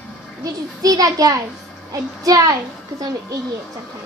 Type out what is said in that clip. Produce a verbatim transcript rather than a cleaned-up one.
Did you see that, guys? I died because I'm an idiot sometimes.